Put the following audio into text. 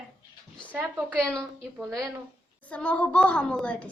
Все покину і полину. Самого Бога молитись.